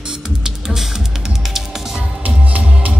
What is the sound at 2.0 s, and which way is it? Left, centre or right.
Music, right.